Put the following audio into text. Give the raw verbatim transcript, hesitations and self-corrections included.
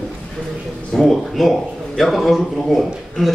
Вот, но я подвожу к другому.